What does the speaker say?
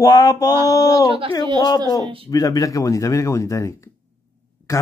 ¡Guapo! ¡Qué guapo! Mira, mira qué bonita, Eric.